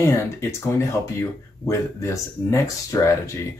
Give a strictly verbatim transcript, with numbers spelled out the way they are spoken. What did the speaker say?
And it's going to help you with this next strategy.